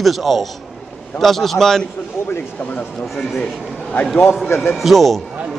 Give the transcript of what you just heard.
Auch. Das ist mein... Und Obelix kann man das noch schon sehen. Ein Dorf wieder setzen. So.